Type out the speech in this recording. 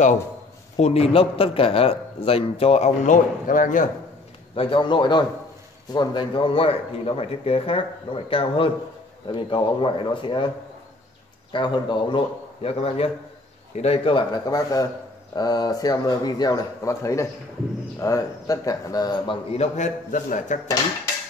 Cầu full inox tất cả dành cho ong nội các bác nhá, dành cho ong nội thôi. Còn dành cho ong ngoại thì nó phải thiết kế khác, nó phải cao hơn, tại vì cầu ong ngoại nó sẽ cao hơn cầu ong nội nhé các bác nhé. Thì đây cơ bản là các bác xem video này, các bác thấy này. Đấy, tất cả là bằng inox hết, rất là chắc chắn.